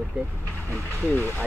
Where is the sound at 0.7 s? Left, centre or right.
Left.